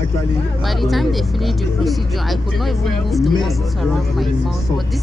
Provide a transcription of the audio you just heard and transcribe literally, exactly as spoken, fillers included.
By the time they finished the procedure, I could not even move the muscles around my mouth. But this.